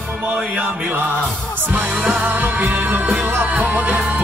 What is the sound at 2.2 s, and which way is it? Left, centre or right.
Music, right.